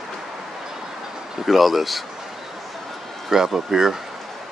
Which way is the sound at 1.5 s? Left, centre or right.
Centre.